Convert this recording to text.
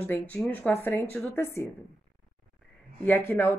Os dentinhos com a frente do tecido. E aqui na